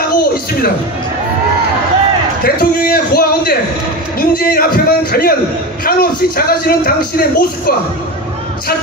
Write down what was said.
하고 있습니다. 대통령의 고아건대 문재인 앞에만 가면 한없이 작아지는 당신의 모습과.